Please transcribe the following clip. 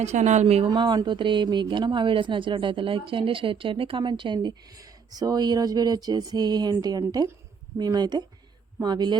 Channel మీ ఉమా 123. మీకు గానీ మా వీడియోస్ నచ్చినట్టయితే లైక్ చేయండి, షేర్ చేయండి, కామెంట్ చేయండి. సో ఈరోజు వీడియో వచ్చేసి ఏంటి అంటే, మేమైతే మా విలేజ్.